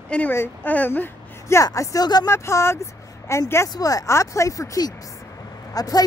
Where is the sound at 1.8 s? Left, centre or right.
Left.